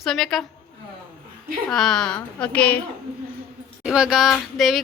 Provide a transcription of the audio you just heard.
ಸೌಮ್ಯಕ್ಕ. ಹಾಂ, ಓಕೆ. ಇವಾಗ ದೇವಿ.